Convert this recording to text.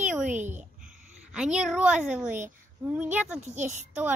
Они розовые. У меня тут есть тоже.